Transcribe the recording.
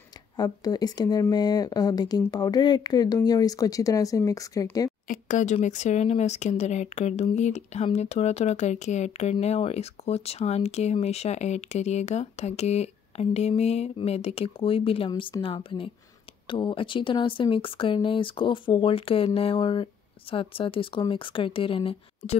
अब इसके अंदर मैं baking powder add कर दूँगी और इसको अच्छी तरह से मिक्स करके एग का जो मिक्सचर है ना मैं उसके अंदर ऐड कर दूँगी। हमने थोड़ा थोड़ा करके ऐड करना है और इसको छान के हमेशा ऐड करिएगा ताकि अंडे में मैदे के कोई भी लम्स ना बने। तो अच्छी तरह से मिक्स करना है, इसको फोल्ड करना है और साथ साथ इसको मिक्स करते रहना है। जो।